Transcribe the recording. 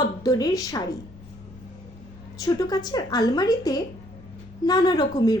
খদ্দরের শাড়ি। ছোট কাচের আলমারিতে নানা রকমের।